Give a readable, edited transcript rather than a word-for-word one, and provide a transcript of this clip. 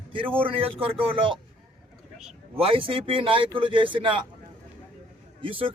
తిరువూరు నియోజకవర్గంలో వైసీపీ నాయకులు చేసిన ఇసుక.